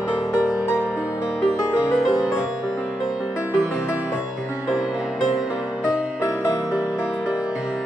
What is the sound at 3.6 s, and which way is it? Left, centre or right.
Music, centre.